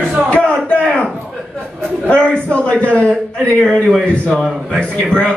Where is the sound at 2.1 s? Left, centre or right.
Left.